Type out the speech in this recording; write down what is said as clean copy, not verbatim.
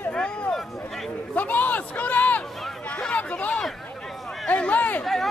Zavala, scoot up! Scoot up, Zavala! Hey, Lane!